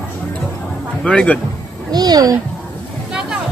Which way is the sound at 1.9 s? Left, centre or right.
Right.